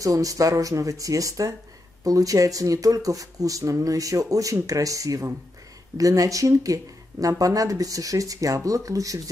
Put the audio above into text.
Из творожного теста получается не только вкусным, но еще очень красивым. Для начинки нам понадобится 6 яблок, лучше взять.